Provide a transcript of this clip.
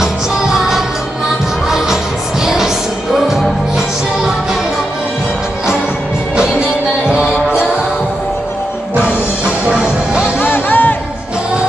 Shalaka, my eye skips a boom. Shalaka, laka, you make my head go.